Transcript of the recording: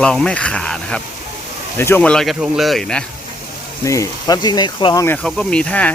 ลองแม่ข่านะครับ ในช่วงวันลอยกระทงเลยนะ นี่ความจริงในคลองเนี่ยเขาก็มีท่า